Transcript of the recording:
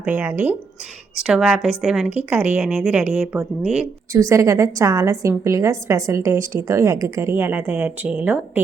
ఆపేయాలి. స్టవ్ ఆపేస్తే మనకి కర్రీ అనేది రెడీ అయిపోతుంది. చూసారు కదా, చాలా సింపుల్గా స్పెషల్ టేస్టీతో ఎగ్ కర్రీ ఎలా తయారు చేయాలో.